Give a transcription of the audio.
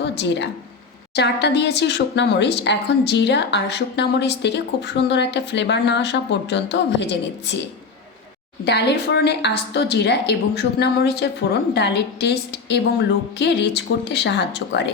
জিরা। চারটা দিয়েছি শুকনা মরিচ। এখন জিরা আর শুকনা মরিচ থেকে খুব সুন্দর একটা ফ্লেভার না আসা পর্যন্ত ভেজে নিচ্ছি। ডালের ফোড়নে আস্ত জিরা এবং শুকনা মরিচের ফোড়ন ডালের টেস্ট এবং লুককে রিচ করতে সাহায্য করে।